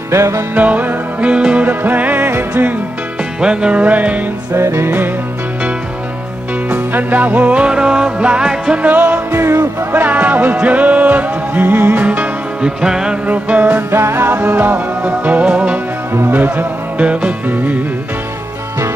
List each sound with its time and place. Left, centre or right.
0.1 s music: right
0.6 s music: right
1.7 s music: right
3.3 s music: centre
4.6 s music: right
6.7 s music: right; by 8.8 s centre
8.8 s music: right
9.4 s music: right
9.9 s music: right
12.6 s music: centre
13.3 s music: right
13.8 s music: right; by 15.8 s centre
16.1 s music: right
16.3 s music: right